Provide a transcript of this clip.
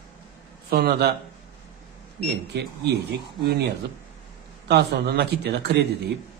Sonra da diyelim ki yiyecek ürünü yazıp daha sonra da nakit ya da kredi deyip.